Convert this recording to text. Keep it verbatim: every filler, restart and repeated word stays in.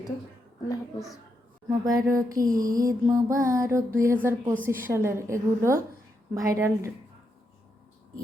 আল্লাহ হাফেজ। মোবারক ঈদ মোবারক। দুই হাজার পঁচিশ সালের এগুলো ভাইরাল।